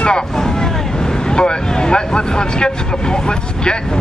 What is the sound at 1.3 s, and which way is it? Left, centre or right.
Speech, left.